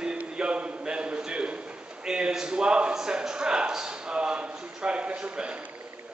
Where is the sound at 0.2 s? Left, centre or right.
Right.